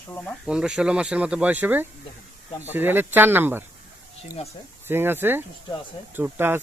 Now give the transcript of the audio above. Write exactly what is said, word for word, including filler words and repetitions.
ষোলো মাস। পনেরো ষোলো মাসের মতো বয়স হবে। দেখেন, সিরিয়ালের চার নাম্বার। শিং আছে। সিং আছে। চুষটা আছে। চুটটা।